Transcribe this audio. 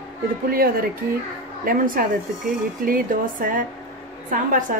இது புளியோதரைக்கு, லெமன் சாதத்துக்கு, இட்லி, தோசை, சாம்பார் சாதம்.